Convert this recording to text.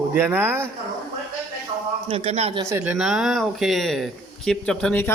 เดี๋ยวนะ เนี่ยก็น่าจะเสร็จเลยนะ โอเค คลิปจบเท่านี้ครับ